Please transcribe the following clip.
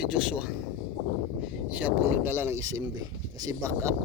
Joshua. Siya po nagdala ng SMB kasi back up.